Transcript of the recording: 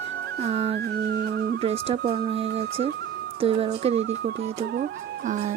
আর ড্রেসটা পরানো হয়ে গেছে, তো এবার ওকে রেডি করিয়ে দেবো। আর।